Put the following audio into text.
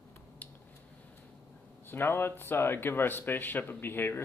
So now let's give our spaceship a behavior.